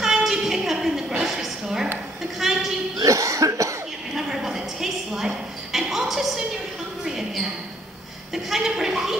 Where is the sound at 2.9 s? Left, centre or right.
Right.